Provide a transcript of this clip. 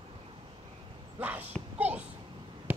Lash, Kos.